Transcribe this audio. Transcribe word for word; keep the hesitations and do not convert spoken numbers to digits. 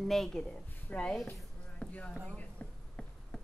Negative, right? Yeah, negative.